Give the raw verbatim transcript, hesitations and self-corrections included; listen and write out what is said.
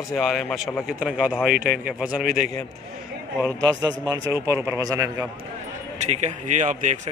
से आ रहे हैं माशाल्लाह। कितना क़द हाइट है इनके, वज़न भी देखें और दस दस मन से ऊपर ऊपर वज़न है इनका, ठीक है। ये आप देख सकते।